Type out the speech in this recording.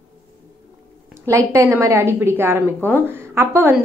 லைட்டாக இந்த மாதிரி அடி பிடிக்க ஆரம்பிக்கும். அப்போ வந்து